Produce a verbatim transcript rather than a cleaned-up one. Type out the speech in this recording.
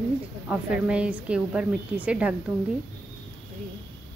और फिर मैं इसके ऊपर मिट्टी से ढक दूँगी।